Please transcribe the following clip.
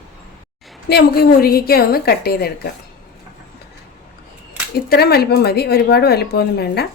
ഇനി നമുക്ക് ഈ മുരിങ്ങയ്ക്ക ഒന്ന് കട്ട് ചെയ്തെടുക്കാം. ഇത്രയും വലിപ്പം മതി, ഒരുപാട് വലിപ്പമൊന്നും വേണ്ട.